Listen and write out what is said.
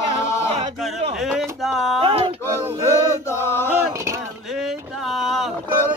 कर ले दा, कर ले दा, कर ले दा।